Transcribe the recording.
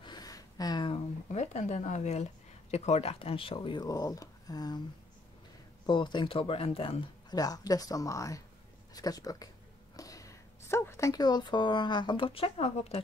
of it, and then I will record that and show you all both Inktober and then the rest of my sketchbook. So thank you all for watching. I hope that